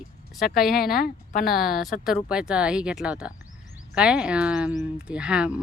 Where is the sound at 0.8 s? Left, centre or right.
Left.